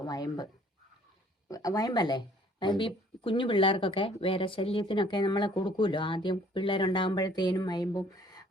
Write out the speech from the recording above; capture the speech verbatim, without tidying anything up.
വയമ്പ്, വയമ്പല്ലേ? ഈ കുഞ്ഞു പിള്ളേർക്കൊക്കെ വേരശല്യത്തിനൊക്കെ നമ്മൾ കൊടുക്കുമല്ലോ ആദ്യം പിള്ളേരുണ്ടാകുമ്പോഴത്തേനും വയമ്പും.